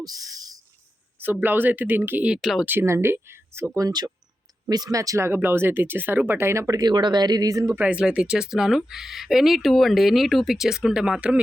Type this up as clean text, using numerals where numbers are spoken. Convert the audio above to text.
So blouse అయితే దీనికి ఇట్లా వచ్చిందండి. సో కొంచెం మిస్ మ్యాచ్ లాగా బ్లౌజ్ అయితే ఇచ్చేసారు. బట్ అయినప్పటికీ కూడా వెరీ రీజనబుల్ ప్రైస్లో అయితే ఇచ్చేస్తున్నాను. ఎనీ టూ అండి, any two pick చేసుకుంటే మాత్రం.